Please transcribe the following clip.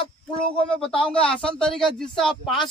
आप लोगों को मैं बताऊंगा आसान तरीका जिससे आप 5